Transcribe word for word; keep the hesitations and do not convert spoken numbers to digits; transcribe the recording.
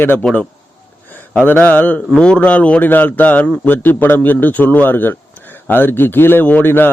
இடப்படும். அதனால் நூறு நாள் ஓடினால்தான் வெற்றி படம் என்று சொல்வார்கள். அதற்கு கீழே ஓடினால்.